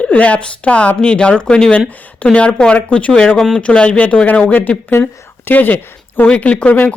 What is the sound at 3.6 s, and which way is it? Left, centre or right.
Speech, left.